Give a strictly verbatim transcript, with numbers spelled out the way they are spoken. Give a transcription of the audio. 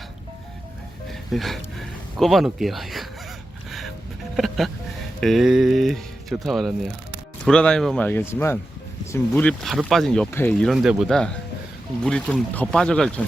꼽아 놓을게요. 이거. 에이, 좋다 말았네요. 돌아다니보면 알겠지만 지금 물이 바로 빠진 옆에 이런 데보다 물이 좀 더 빠져가지고 전.